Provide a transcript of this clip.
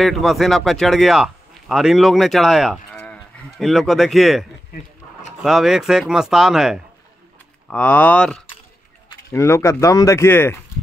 Machine आपका चढ़ गया और इन लोग ने चढ़ाया। इन लोग को देखिए, सब एक से एक मस्तान है। और इन लोग का दम देखिए।